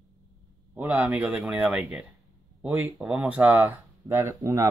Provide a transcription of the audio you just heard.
Hola amigos de Comunidad Biker. Hoy os vamos a dar una